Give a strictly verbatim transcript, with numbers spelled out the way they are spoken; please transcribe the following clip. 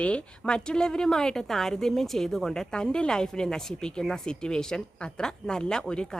മറ്റുള്ളവരുമായിട്ട് താരതമ്യം ചെയ്തുകൊണ്ട് തന്റെ ലൈഫിനെ നശിപ്പിക്കുന്ന സിറ്റുവേഷൻ അത്ര നല്ല ഒരു.